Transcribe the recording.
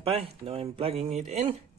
Bye. Now I'm plugging it in.